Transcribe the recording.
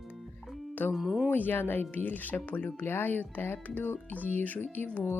Тому я найбільше полюбляю теплу їжу і воду.